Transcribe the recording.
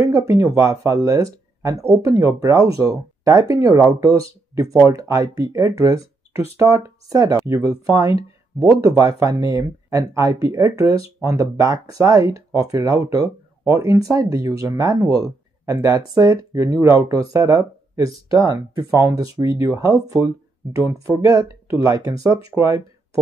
Bring up in your Wi-Fi list and open your browser. Type in your router's default IP address to start setup. You will find both the Wi-Fi name and IP address on the back side of your router or inside the user manual. And that's it, your new router setup is done. If you found this video helpful, don't forget to like and subscribe.